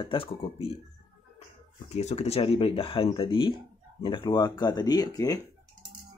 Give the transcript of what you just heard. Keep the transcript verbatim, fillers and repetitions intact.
Atas cocopeat. Okey, so kita cari balik dahan tadi yang dah keluar akar tadi, okey.